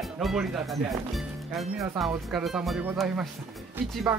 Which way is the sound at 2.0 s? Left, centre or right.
Centre.